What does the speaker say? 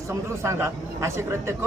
समजून सांगा, असे कृत्य.